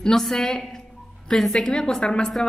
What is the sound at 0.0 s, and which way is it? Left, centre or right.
A woman's voice, centre.